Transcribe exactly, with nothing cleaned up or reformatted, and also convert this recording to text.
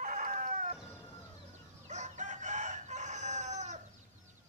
(no speech)